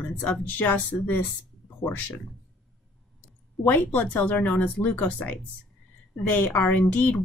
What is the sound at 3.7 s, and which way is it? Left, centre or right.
Speech, left.